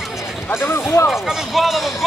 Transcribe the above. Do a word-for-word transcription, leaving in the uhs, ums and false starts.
А диви голову! В голову!